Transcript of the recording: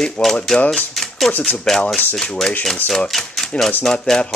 While it does, of course it's a balanced situation, so you know it's not that hard.